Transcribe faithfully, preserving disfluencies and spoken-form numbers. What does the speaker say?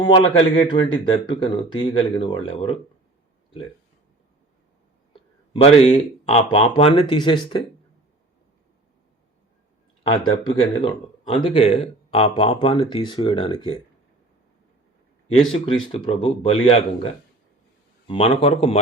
వల్ల కలిగేటువంటి దప్పికను తీయగలిగిన వాళ్ళు ఎవరు లేరు. మరి ఆ పాపాన్ని తీసేస్తే ఆ దప్పిక అనేది ఉండదు. అందుకే ఆ పాపాన్ని తీసివేయడానికే యేసుక్రీస్తు ప్రభు బలియాగంగా మన కొరకు.